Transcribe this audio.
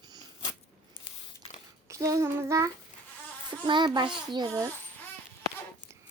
Külahımıza sıkmaya başlıyoruz.